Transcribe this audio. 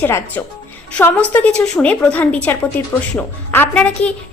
রাজ্য। সমস্ত কিছু শুনে প্রধান বিচারপতির প্রশ্ন, আপনারা কি